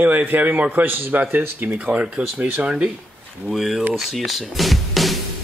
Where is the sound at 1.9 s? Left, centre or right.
Right.